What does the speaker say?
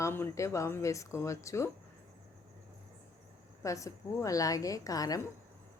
వాము ఉంటే వాము వేసుకోవచ్చు. పసుపు అలాగే కారం.